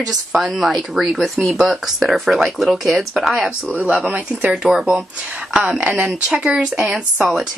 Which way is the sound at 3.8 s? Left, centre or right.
Right.